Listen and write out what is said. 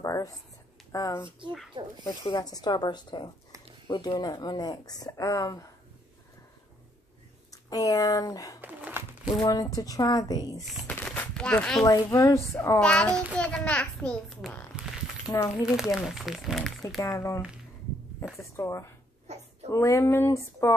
Starburst, which we got the Starburst too. We're doing that one next. And we wanted to try these. Yeah, the flavors are. Daddy get them at Snacks. No, he didn't get them at Snacks. He got them at the store. Lemon Spark.